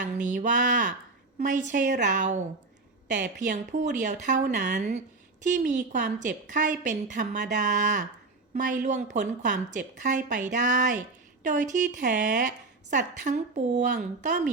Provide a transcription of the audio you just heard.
งนี้ว่า ไม่ใช่เรา แต่เพียงผู้เดียวเท่านั้น ที่มีความเจ็บไข้เป็นธรรมดา ไม่ล่วงพ้นความเจ็บไข้ไปได้ โดยที่แท้ สัตว์ทั้งปวงก็มี